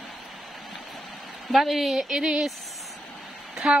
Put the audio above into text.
But it is cow.